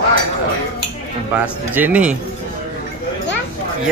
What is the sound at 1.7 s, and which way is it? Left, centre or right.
Speech, centre.